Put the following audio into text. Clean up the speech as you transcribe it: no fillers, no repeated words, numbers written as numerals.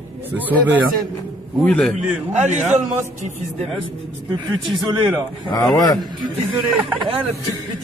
C'est sauvé, hein. Où il est? À l'isolement, ce petit fils de pute. Cette pute isolée là. Ah ouais. Pute isolée. Hein, la petite pute.